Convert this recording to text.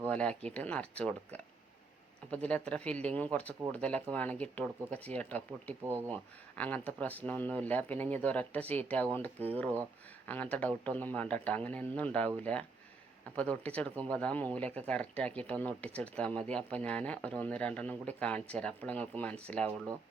പോലെ ആക്കിയിട്ട് നിറച്ച് കൊടുക്കുക. അപ്പോൾ ഇതിലെത്ര ഫില്ലിങ്ങും കുറച്ച് കൂടുതലൊക്കെ വേണമെങ്കിൽ ഇട്ട് കൊടുക്കുകയൊക്കെ ചെയ്യാം കേട്ടോ. പൊട്ടിപ്പോകുമോ അങ്ങനത്തെ പ്രശ്നമൊന്നുമില്ല. പിന്നെ ഇനി ഇതൊരൊറ്റ ഷീറ്റാകൊണ്ട് കീറുമോ അങ്ങനത്തെ ഡൗട്ടൊന്നും വേണ്ട കേട്ടോ. അങ്ങനെയൊന്നും ഉണ്ടാവില്ല. അപ്പോൾ അത് ഒട്ടിച്ചെടുക്കുമ്പോൾ അതാ മൂലയൊക്കെ കറക്റ്റാക്കിയിട്ടൊന്ന് ഒട്ടിച്ചെടുത്താൽ മതി. അപ്പോൾ ഞാൻ ഒരു ഒന്ന് രണ്ടെണ്ണം കൂടി കാണിച്ചു തരാം, അപ്പോൾ നിങ്ങൾക്ക് മനസ്സിലാവുള്ളൂ.